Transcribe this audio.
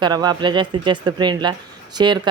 करावा, आपल्या जास्तीत जास्त फ्रेंडला शेअर.